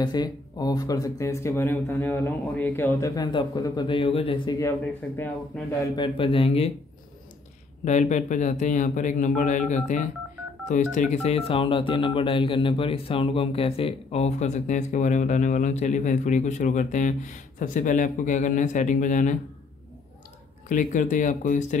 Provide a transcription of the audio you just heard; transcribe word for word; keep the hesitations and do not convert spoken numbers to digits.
कैसे ऑफ कर सकते हैं इसके बारे में बताने वाला हूँ। और ये क्या होता है फ्रेंड्स आपको तो पता ही होगा। जैसे कि आप देख सकते हैं, आप अपने डायल पैड पर जाएंगे, डायल पैड पर जाते हैं, यहाँ पर एक नंबर डायल करते हैं तो इस तरीके से ये साउंड आती है नंबर डायल करने पर। इस साउंड को हम कैसे ऑफ कर सकते हैं इसके बारे में बताने वाला हूँ। चलिए फ्रेंड्स वीडियो को शुरू करते हैं। सबसे पहले आपको क्या करना है, सेटिंग पर जाना है। क्लिक करते ही आपको इस तरीके।